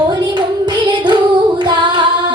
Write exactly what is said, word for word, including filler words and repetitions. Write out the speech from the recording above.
മുമ്പിലെ ദൂതാ.